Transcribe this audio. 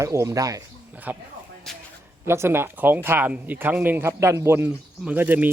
โอห์มได้นะครับ ลักษณะของถ่านอีกครั้งหนึ่งครับ ด้านบนมันก็จะมี